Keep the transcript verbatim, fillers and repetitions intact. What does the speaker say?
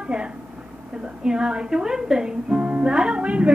Contest. Because, you know, I like to win things. But I don't win very